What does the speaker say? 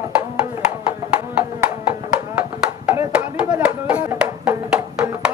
अरे ताली बजा दो।